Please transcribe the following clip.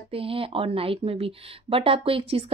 हैं और नाइट में भी। बट आपको एक चीज़ का